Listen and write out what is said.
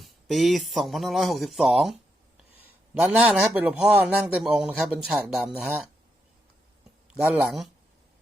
ปี 2562 ด้านหน้านะครับ เป็นหลวงพ่อนั่งเต็มองค์นะครับ เป็นฉากดำนะฮะ ด้านหลัง